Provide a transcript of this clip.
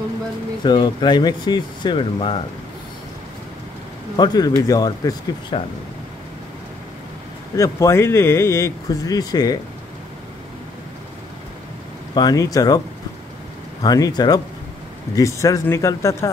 So climax is 7 months. What will be your prescription? पहले ये खुजली से पानी तरफ, हानि तरफ डिस्चार्ज निकलता था।